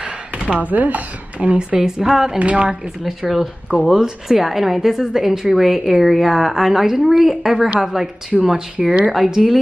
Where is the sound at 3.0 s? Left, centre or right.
Centre.